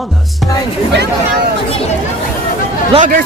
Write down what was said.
Us. Vlogger.